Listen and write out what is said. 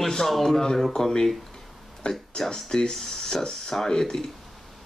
Superhero comic, A Justice Society.